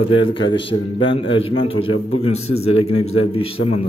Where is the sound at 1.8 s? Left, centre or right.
Left.